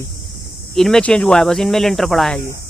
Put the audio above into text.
इनमें चेंज हुआ है, बस इनमें लेंटर पड़ा है ये।